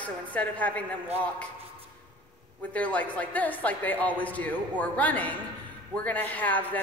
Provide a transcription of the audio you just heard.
So instead of having them walk with their legs like this, like they always do, or running, we're gonna have them.